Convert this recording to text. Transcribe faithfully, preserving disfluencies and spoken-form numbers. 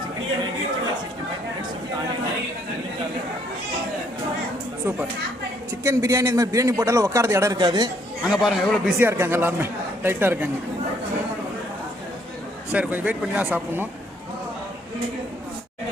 Super. Chicken biryani, இந்த மாதிரி பிரியாணி போட்டாலும் உட்காரது இடம் இருக்காது. அங்கே பாருங்கள், எவ்வளோ பிஸியாக இருக்காங்க, எல்லாருமே டைட்டாக இருக்காங்க. சரி, கொஞ்சம் வெயிட் பண்ணி தான் சாப்பிட்ணும்.